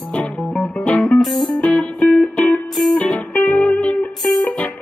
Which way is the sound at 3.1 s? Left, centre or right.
Left.